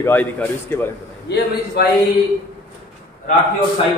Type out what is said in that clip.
गाय दिखा रही हूँ, इसके बारे में बताइए। ये मनीष भाई राठी और साई।